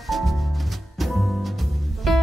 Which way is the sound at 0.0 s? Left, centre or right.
Centre.